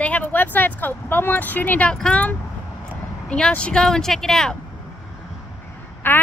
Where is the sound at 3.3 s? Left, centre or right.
Centre.